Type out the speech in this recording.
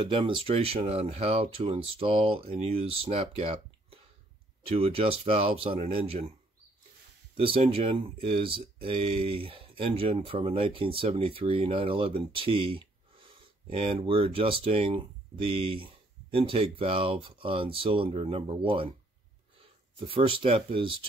A demonstration on how to install and use SnapGap to adjust valves on an engine. This engine is a engine from a 1973 911T, and we're adjusting the intake valve on cylinder number 1. The first step is